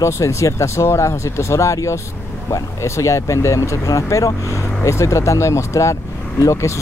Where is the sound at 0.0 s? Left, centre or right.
Left.